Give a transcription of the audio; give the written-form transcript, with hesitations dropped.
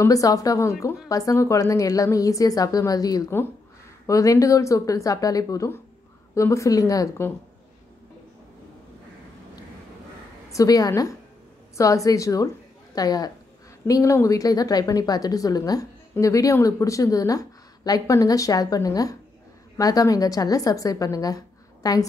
ரொம்ப சாஃப்டாகவும் இருக்கும். பசங்க குழந்தைங்க எல்லாமே ஈஸியாக சாப்பிட்ற மாதிரி இருக்கும். ஒரு 2 ரோல் சாப்பிட்டாலே போதும், ரொம்ப ஃபில்லிங்காக இருக்கும். சுவையான சாசேஜ் ரோல் தயார். நீங்களும் உங்கள் வீட்டில் இதை ட்ரை பண்ணி பார்த்துட்டு சொல்லுங்கள். இந்த வீடியோ உங்களுக்கு பிடிச்சிருந்ததுன்னா லைக் பண்ணுங்கள், ஷேர் பண்ணுங்கள், மறக்காமல் எங்கள் சேனலை சப்ஸ்கிரைப் பண்ணுங்கள். Thanks.